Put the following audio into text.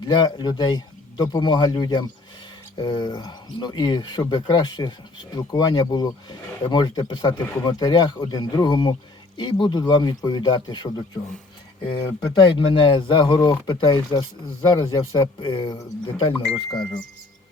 Для людей, допомога людям. Ну і щоб краще спілкування було, можете писати в коментарях один другому і буду вам відповідати, що до чого. Питають мене за горох, питають за. Зараз я все детально розкажу.